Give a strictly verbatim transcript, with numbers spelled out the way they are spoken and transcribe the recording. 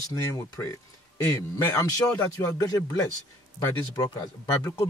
Name we pray. Amen. I'm sure that you are greatly blessed by this broadcast. Biblical.